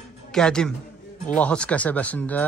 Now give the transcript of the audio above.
Qədim Lahıc qəsəbəsində.